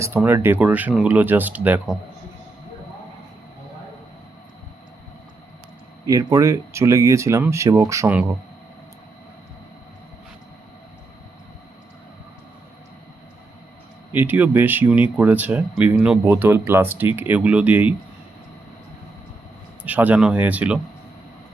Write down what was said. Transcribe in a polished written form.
তোমরা ডেকোরেশনগুলো জাস্ট দেখো। এরপরে চলে গিয়েছিলাম সেবক সংঘ। এটিও বেশ ইউনিক করেছে, বিভিন্ন বোতল, প্লাস্টিক এগুলো দিয়েই সাজানো হয়েছিল।